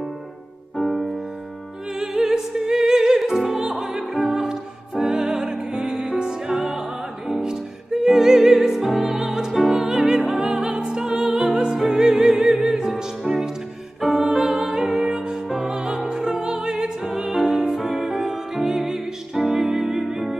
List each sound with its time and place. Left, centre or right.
0.7 s music: centre
2.0 s music: centre
9.5 s music: centre
9.8 s music: centre